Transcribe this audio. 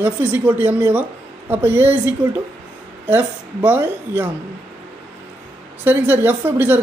F is equal to எம்ஏவா? அப்போ A is equal to F by M. சரிங்க sir, F எப்படி sir?